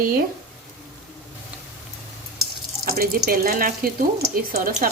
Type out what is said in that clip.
આપણે જે પહેલાં નાખ્યું હતું એ સરસ.